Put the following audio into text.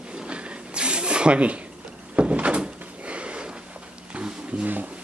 It's funny.